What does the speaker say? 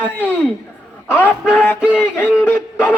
আপনারা কি হিন্দুত্ব?